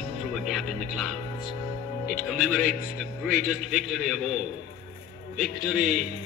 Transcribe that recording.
Through a gap in the clouds. It commemorates the greatest victory of all. Victory.